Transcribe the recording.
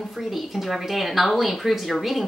Free that you can do every day, and it not only improves your reading